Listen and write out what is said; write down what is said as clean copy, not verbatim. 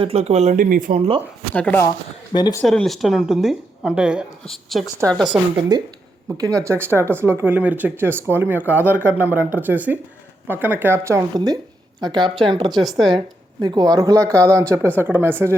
వెబ్సైట్లోకి వెళ్ళండి. మీ ఫోన్లో అక్కడ బెనిఫిషరీ లిస్ట్ అని ఉంటుంది, అంటే చెక్ స్టేటస్ అని ఉంటుంది. ముఖ్యంగా చెక్ స్టేటస్లోకి వెళ్ళి మీరు చెక్ చేసుకోవాలి. మీ యొక్క ఆధార్ card number enter చేసి పక్కన క్యాప్చా ఉంటుంది. ఆ క్యాప్చా ఎంటర్ చేస్తే మీకు అర్హులా కాదా అని చెప్పేసి అక్కడ మెసేజ్.